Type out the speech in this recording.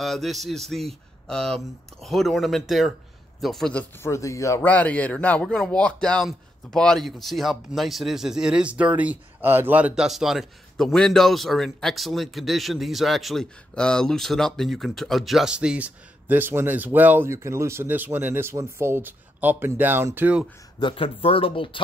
This is the hood ornament there for the radiator. Now we're going to walk down the body. You can see how nice it is. It is dirty, a lot of dust on it. The windows are in excellent condition. These are actually loosened up, and you can adjust these. This one as well. You can loosen this one, and this one folds up and down too. The convertible